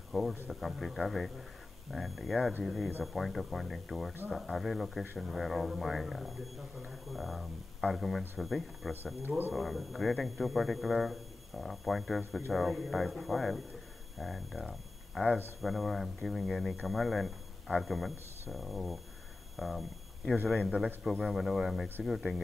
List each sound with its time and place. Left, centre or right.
0.1 s speech: centre
19.5 s a sound: centre
20.4 s speech: centre